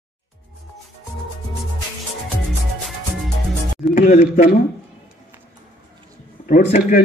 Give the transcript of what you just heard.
సింపుల్గా చెప్తాను. Road safety.